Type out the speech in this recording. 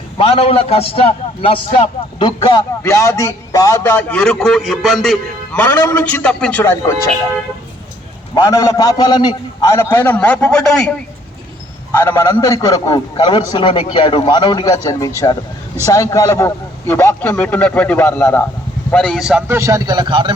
మానవుల కష్ట, నష్ట, దుఃఖ, వ్యాధి, బాధ, ఎరుకు, ఇబ్బంది, మరణం నుంచి తప్పించడానికి వచ్చాడు. మానవుల పాపాలన్నీ ఆయన పైన మోపబడ్డవి. ఆయన మనందరి కొరకు కల్వరి శిలువనెక్కాడు, మానవునిగా జన్మించాడు. ఈ సాయంకాలము ఈ వాక్యం వింటున్నటువంటి వారులారా, మరి ఈ సంతోషానికి గల కారణం.